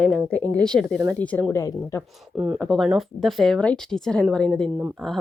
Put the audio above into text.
ഞങ്ങൾക്ക് ഇംഗ്ലീഷ് എടുത്തിരുന്ന ടീച്ചറും കൂടെ ആയിരുന്നു കേട്ടോ. അപ്പോൾ one of the favourite teacher എന്ന് പറയുന്നത് ഇന്നും.